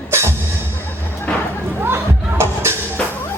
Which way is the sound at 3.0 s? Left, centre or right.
Centre.